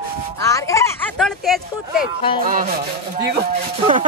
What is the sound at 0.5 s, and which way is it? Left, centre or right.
A man's voice, centre.